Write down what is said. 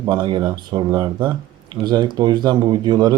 Bana gelen sorularda. Özellikle o yüzden bu videoları